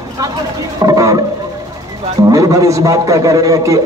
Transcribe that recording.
और निर्भर इस बात का करेगा कि।